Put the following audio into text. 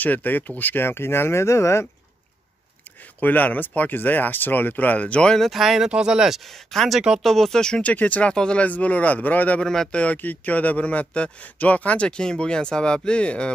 Ertaga tug'ishga ham qiynalmaydi va qo'ylarimiz pokiza, yaxshi, chiroyli turadi. Joyini tayini tozalash qancha katta bo'lsa, shuncha kechroq tozalasangiz bo'laveradi. Bir oyda bir marta yoki 2 oyda bir marta. Joy qancha keng bo'lgani sababli.